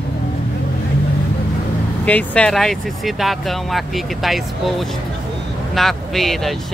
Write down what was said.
Quem será esse cidadão aqui que está exposto na feira?